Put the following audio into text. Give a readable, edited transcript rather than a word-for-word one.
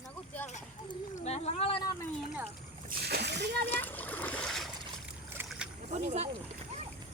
വെള്ളം കളയാനാ പറഞ്ഞ മീനോ.